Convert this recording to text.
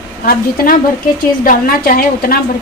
आप जितना भर के चीज़ डालना चाहें उतना भर।